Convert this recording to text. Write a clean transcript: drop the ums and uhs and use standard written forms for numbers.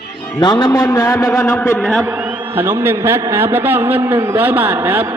น้องน้ำมนต์นะครับแล้วก็น้องปิ่นนะครับ ขนม1แพ็คนะครับ แล้วก็เงิน100 บาทนะครับ